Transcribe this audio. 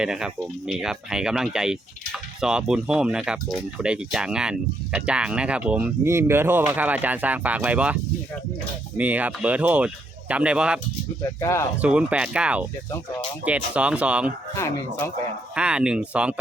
นะครับผมนี่ครับให้กำลังใจ ซอบุญโฮมนะครับ ผมผู้ใดที่จ้างงานกระจ้างนะครับ ผมมีเบอร์โทรป่ะครับอาจารย์สร้างฝากไว้บ่ นี่ครับนี่ครับ มีครับเบอร์โทรจำได้ป่ะครับ 089 089 722 722 5128 5128